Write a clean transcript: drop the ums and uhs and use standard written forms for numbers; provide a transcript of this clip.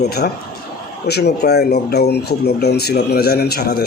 কথা। ওই সময় প্রায় লকডাউন, খুব লকডাউন ছিল, আপনারা জানেন সারা দেশ।